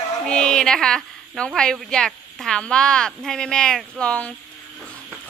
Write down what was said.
นี่นะคะ น้องไพอยากถามว่าให้แม่ๆลอง